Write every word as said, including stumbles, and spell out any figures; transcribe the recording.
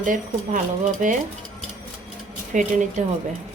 খুব ভালোভাবে ফেটে নিতে হবে।